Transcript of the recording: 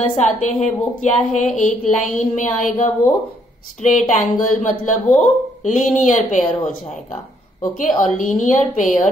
आते हैं वो क्या है, एक लाइन में आएगा वो स्ट्रेट एंगल, मतलब वो लीनियर पेयर हो जाएगा। ओके, और लीनियर पेयर।